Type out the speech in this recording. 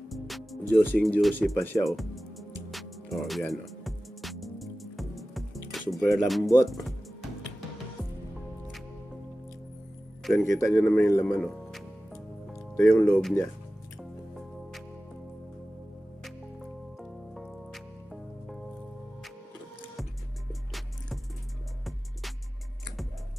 Juicy juicy pa siya, oh. Oh, yan, oh. Super lambot. Yan, kita nyo naman yung laman, oh. Ito yung loob niya.